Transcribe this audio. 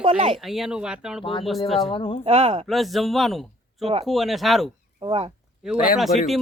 બોલાય. અહીંયાનું વાતાવરણ બહુ મસ્ત છે, પ્લસ જમવાનું ચોખ્ખું અને સારું. એવું આપણા સિટીમાં.